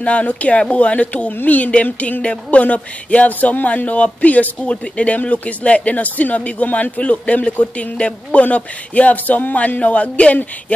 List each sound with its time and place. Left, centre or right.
0.0 s speech: left